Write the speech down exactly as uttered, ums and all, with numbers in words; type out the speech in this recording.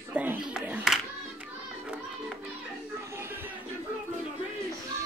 There you go.